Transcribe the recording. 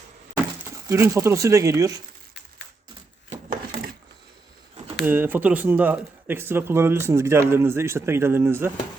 Ürün faturasıyla geliyor. Faturasını da ekstra kullanabilirsiniz giderlerinizde, işletme giderlerinizde.